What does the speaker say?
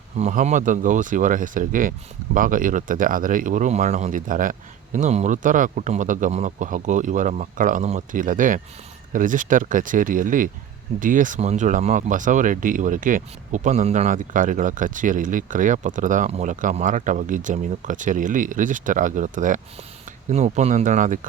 Mohammed Gauss ಇವರ ಹೆಸರಿಗೆ ಭಾಗ ಇರುತ್ತದೆ. ಆದರೆ ಇವರು ಮರಣ ಹೊಂದಿದ್ದಾರೆ. ಇನ್ನು ಮೃತರ ಕುಟುಂಬದ ಗಮನಕ್ಕೂ ಹಾಗೂ ಇವರ ಮಕ್ಕಳ ಅನುಮತಿ ಇಲ್ಲದೆ ರಿಜಿಸ್ಟರ್ ಕಚೇರಿಯಲ್ಲಿ DS Manjulamma Basavareddy ಇವರಿಗೆ ಉಪನೋಂದಣಾಧಿಕಾರಿಗಳ ಕಚೇರಿಯಲ್ಲಿ ಕ್ರಯಪತ್ರದ ಮೂಲಕ ಮಾರಾಟವಾಗಿ ಜಮೀನು ಕಚೇರಿಯಲ್ಲಿ ರಿಜಿಸ್ಟರ್ ಆಗಿರುತ್ತದೆ. ಇನ್ನು ಉಪನೋಂದಣಾಧಿಕಾರಿ.